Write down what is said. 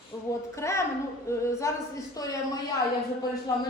От, крем. Ну, зараз історія моя, я вже перейшла на